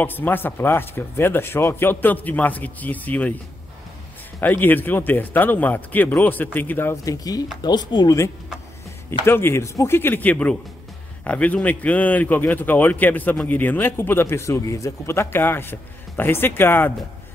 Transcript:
Massa plástica, veda choque, olha o tanto de massa que tinha em cima aí. Aí, guerreiros, o que acontece? Tá no mato, quebrou, você tem que dar os pulos, né? Então, guerreiros, por que que ele quebrou? Às vezes um mecânico, alguém vai tocar óleo e quebra essa mangueirinha. Não é culpa da pessoa, guerreiros, é culpa da caixa. Tá ressecada.